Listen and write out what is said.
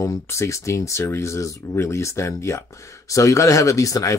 16 series is released, then yeah. So you got to have at least an iPhone.